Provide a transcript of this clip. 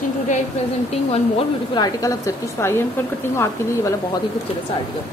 Today I presenting one more beautiful article of Zarkesh Pari. Front करती हूँ आपके लिए ये वाला बहुत ही खूबसूरत सा आर्टिकल।